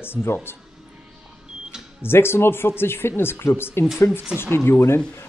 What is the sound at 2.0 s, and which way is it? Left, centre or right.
Speech, left.